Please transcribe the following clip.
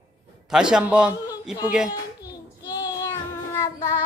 다시 한번 이쁘게.